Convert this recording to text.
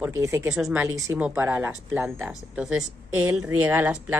Porque dice que eso es malísimo para las plantas. Entonces él riega las plantas.